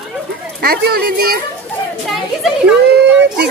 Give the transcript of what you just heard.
Happy Holi di.